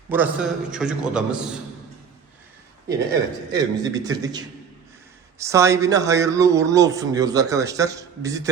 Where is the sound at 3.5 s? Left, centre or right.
Centre.